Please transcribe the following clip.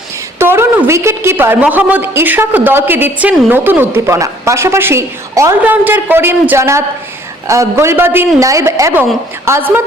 তরুণ wicket keeper Mohammad Ishaq দলকে দিচ্ছেন নতুন উদ্দীপনা। পাশাপাশি অলরাউন্ডার করিম জানাত, গুলবাদিন নাইব এবং আজমত।